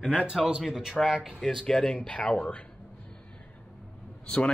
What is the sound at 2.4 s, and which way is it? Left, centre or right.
Speech, left.